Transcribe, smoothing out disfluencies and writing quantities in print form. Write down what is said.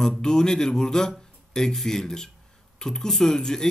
Do nedir burada? Ek fiildir. Tutku sözcüğü ek